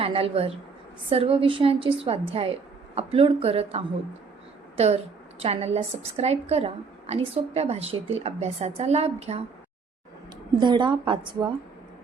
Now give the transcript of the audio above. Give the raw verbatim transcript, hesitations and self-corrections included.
चॅनलवर सर्व विषयांचे स्वाध्याय अपलोड करत आहोत, तर चॅनलला सबस्क्राईब करा आणि सोप्या भाषेतील अभ्यासाचा लाभ घ्या. धडा पाचवा.